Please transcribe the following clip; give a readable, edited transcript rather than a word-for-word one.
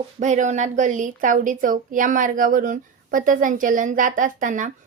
भैरवनाथ गल्ली, चावडी चौक या मार्गावरून पथसंचलन जात असताना.